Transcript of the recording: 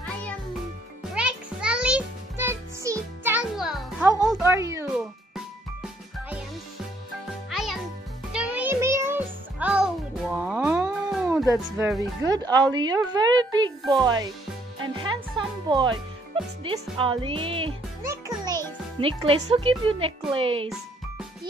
I am Rex Alista Chitango. How old are you? I am 3 years old. Wow, that's very good, Ali. You're a very big boy and handsome boy. What's this, Ali? Necklace. Necklace. Who give you necklace?